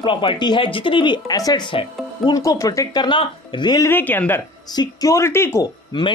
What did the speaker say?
Property है, जितनी भी एसेट्स है, उनको प्रोटेक्ट करना, रेलवे के अंदर सिक्योरिटी को।